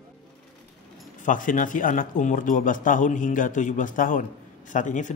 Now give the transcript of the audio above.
Vaksinasi anak umur 12 tahun hingga 17 tahun saat ini.